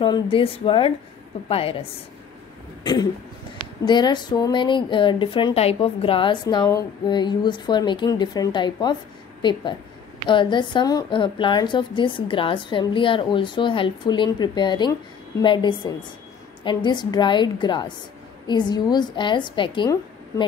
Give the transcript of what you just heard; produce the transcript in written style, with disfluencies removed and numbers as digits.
From this word papyrus. There are so many different type of grass now used for making different type of paper. The some plants of this grass family are also helpful in preparing medicines, and this dried grass is used as packing.